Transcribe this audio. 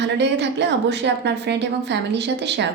ভালো লেগে থাকলে অবশ্যই আপনার ফ্রেন্ড এবং ফ্যামিলির সাথে শেয়ার।